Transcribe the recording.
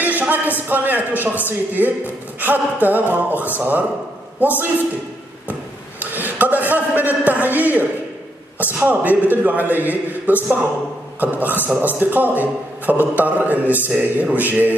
عكس قناعتي وشخصيتي حتى ما أخسر وظيفتي. قد أخاف من التعيير، أصحابي بدلوا علي بإصبعهم، قد أخسر أصدقائي، فبضطر أني ساير وجاي.